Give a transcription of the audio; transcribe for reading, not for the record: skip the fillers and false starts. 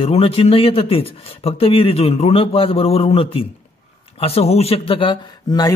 ऋणचिन्ह येतं तेच, फक्त बेरीज होईल. ऋण 5 बरोबर ऋण 3 असं होऊ शकतं का? नाही.